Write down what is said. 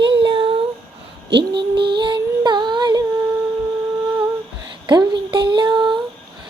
ఎన్నిన్ని అందాలు, కవ్వింతల్లో.